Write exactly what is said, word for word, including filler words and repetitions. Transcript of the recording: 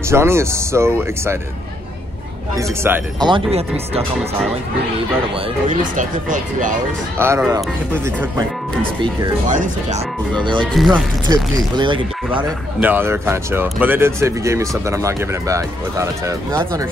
Johnny is so excited. He's excited. How long do we have to be stuck on this island? Can we leave right away? Are we gonna be stuck here for like two hours? I don't know. I can't believe they took my f***ing speaker. Why are they such assholes though? They're like, you have to tip me. Were they like a dick about it? No, they were kind of chill. But they did say if you gave me something, I'm not giving it back without a tip. No, that's understandable.